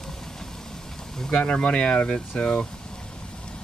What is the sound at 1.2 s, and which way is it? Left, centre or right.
Speech, left.